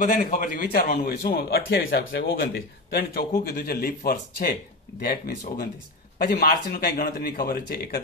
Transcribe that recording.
બધાને ખબર છે કે વિચારવાનું હોય શું, 28 આવશે, 29. તો એને ચોખ્ખું કીધું છે લીપ વર્ષ છે, that means 29. પછી માર્ચનું કઈ ગણતરીની ખબર જ છે. 31.